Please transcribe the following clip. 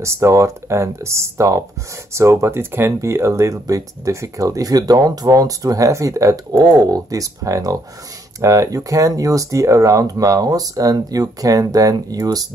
Start and stop. So, but it can be a little bit difficult. If you don't want to have it at all, this panel, you can use the around mouse, and you can then use